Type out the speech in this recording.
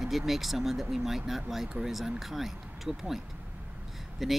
And did make someone that we might not like or is unkind, to a point. The